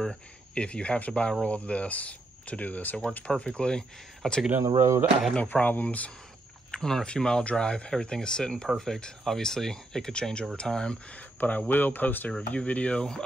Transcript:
If you have to buy a roll of this to do this, it works perfectly. I took it down the road. I had no problems. On a few mile drive, everything is sitting perfect. Obviously, it could change over time, but I will post a review video.